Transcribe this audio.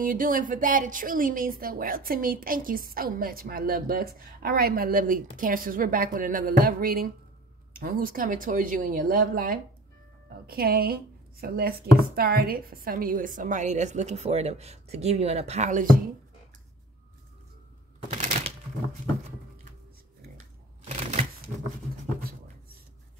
You're doing for that. It truly means the world to me. Thank you so much, my love bugs. All right, my lovely Cancers, we're back with another love reading on who's coming towards you in your love life. Okay, so let's get started. For some of you, it's somebody that's looking for to give you an apology.